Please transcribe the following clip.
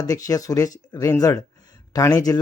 अध्यक्ष सुरेश रेंजड, ठाणे जिल्हा.